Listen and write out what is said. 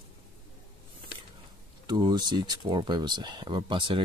2, 6, 4, 5 আছে। এবাৰ পাঁচেৰে।